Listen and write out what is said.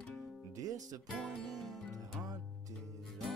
Disappointed, haunted.